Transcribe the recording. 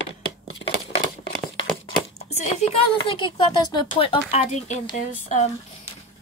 So if you guys are thinking that there's no point of adding in those